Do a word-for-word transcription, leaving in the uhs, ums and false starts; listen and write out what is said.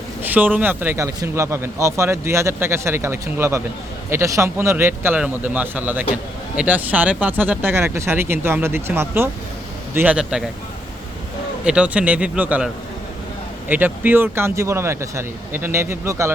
শোরুমে আপনারা এই কালেকশনগুলো পাবেন। অফারে দুই হাজার টাকার শাড়ি কালেকশনগুলো পাবেন। এটা সম্পূর্ণ রেড কালারের মধ্যে, মাশাআল্লাহ। দেখেন, এটা সাড়ে পাঁচ হাজার টাকার একটা শাড়ি, কিন্তু আমরা দিচ্ছি মাত্র দুই হাজার টাকায়। এটা হচ্ছে navy blue colour, এটা পিওর কাঞ্চিপুরমের একটা শাড়ি, এটা navy blue colour.